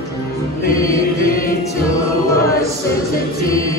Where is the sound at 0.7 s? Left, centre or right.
Centre.